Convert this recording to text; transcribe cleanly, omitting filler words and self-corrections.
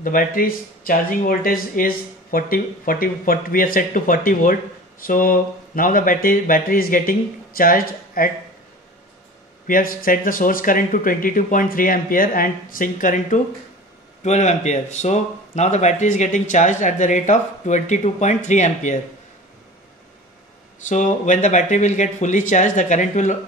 The battery's charging voltage is 40, we have set to 40 volt. So now the battery is getting charged at, we have set the source current to 22.3 ampere and sink current to 12 ampere. So now the battery is getting charged at the rate of 22.3 ampere. So when the battery will get fully charged, the current will